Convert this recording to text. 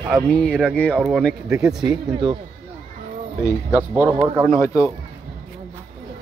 আমি এর আগে আরো অনেক দেখেছি, কিন্তু এই গাছ বড় হওয়ার কারণে হয়তো।